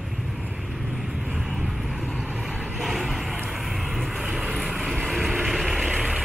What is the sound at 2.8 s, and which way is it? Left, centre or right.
Vehicle, centre.